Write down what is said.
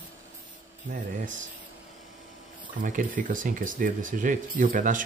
Merece. Como é que ele fica assim, com esse dedo desse jeito? E o pedaço de